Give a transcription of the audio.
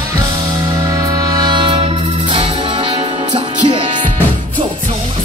Tak jest, to.